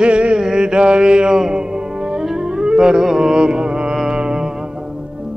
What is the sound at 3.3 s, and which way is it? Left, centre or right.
Music, right.